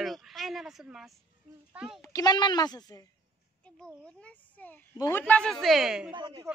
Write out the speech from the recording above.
পাই না পাছত মাছ? কিমান মান মাছ আছে? বহুত মাছ আছে। বহুত মাছ আছে।